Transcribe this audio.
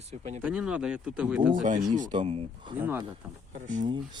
Да не надо, я тут в это запишу. Буханістому. Не надо там. Хорошо. Ні.